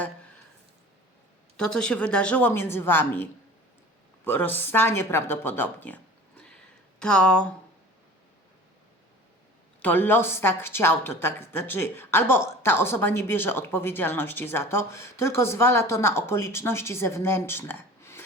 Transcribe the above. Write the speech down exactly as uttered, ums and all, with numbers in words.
To, co się wydarzyło między wami, rozstanie prawdopodobnie, to, to los tak chciał, to tak, znaczy albo ta osoba nie bierze odpowiedzialności za to, tylko zwala to na okoliczności zewnętrzne.